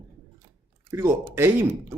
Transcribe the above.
그리고 aim.